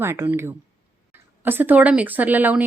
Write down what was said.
वाटून घेऊ. असं थोडं मिक्सरला लावून.